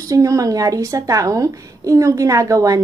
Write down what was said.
Gusto nyong mangyari sa taong inyong ginagawa.